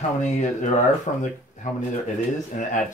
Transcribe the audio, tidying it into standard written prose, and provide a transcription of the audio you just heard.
How many there are from the how many there it is, and add.